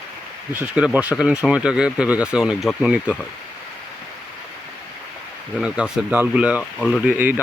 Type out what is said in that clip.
বিশেষ করে বর্ষাকালীন সময়টাকে পেঁপে গাছে অনেক যত্ন নিতে হয়। এখানে গাছের ডালগুলা অলরেডি এই।